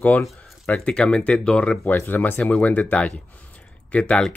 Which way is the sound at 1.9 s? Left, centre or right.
Left.